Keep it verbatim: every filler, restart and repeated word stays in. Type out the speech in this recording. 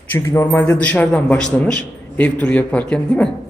Çünkü normalde dışarıdan başlanır ev turu yaparken, değil mi?